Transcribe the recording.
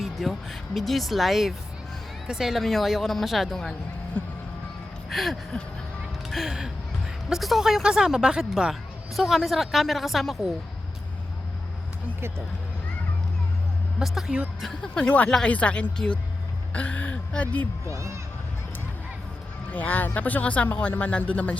Video. Video is life. Kasi alam niyo, ayoko nang masyadong ano. Mas gusto ko kayong kasama. Bakit ba? Gusto ko camera kasama ko. Ang cute oh. Basta cute. Maniwala kayo sa akin, cute. Ah, di ba? Ayan. Tapos yung kasama ko naman, nandun naman.